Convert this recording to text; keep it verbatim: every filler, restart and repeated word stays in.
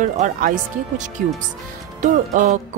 और आइस के कुछ क्यूब्स। तो।